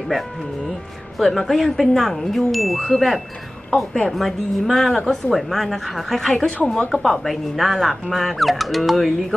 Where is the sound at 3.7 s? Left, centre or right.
Left.